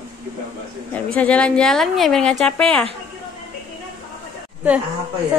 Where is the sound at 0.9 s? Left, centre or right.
Centre.